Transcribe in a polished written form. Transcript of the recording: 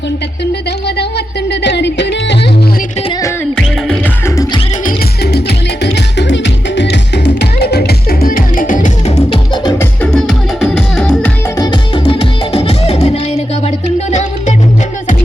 కొంటత్తుండు దవ్వ దవ్వత్తుండు దారిద్దునా పోనిద్దునా, జోరు మీదత్తుండు కారు మీదత్తుండు తోలెద్దునా పోని పోకుందునా, దారి కొంటత్తుండు రానిద్దునా, కొంక కొంటత్తుండు పోనిద్దునా, నాయనక నాయనక నాయనక నాయనక నాయనక పడుతుండు నా ముందటుంటుండు.